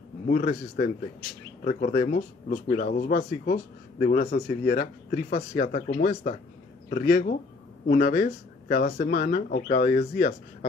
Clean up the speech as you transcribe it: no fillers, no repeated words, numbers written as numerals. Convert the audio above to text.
Muy resistente. Recordemos los cuidados básicos de una Sansevieria trifasciata como esta. Riego una vez cada semana o cada 10 días.